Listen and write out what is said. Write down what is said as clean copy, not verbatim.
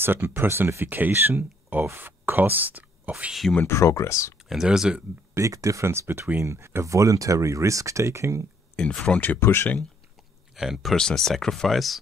Certain personification of cost of human progress. And there is a big difference between a voluntary risk-taking in frontier pushing and personal sacrifice.